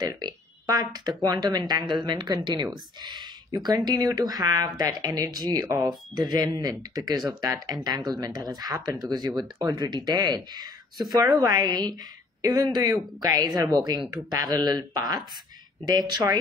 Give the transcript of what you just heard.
their way. But the quantum entanglement continues. You continue to have that energy of the remnant because of that entanglement that has happened because you were already there. So for a while, even though you guys are walking two parallel paths, their choice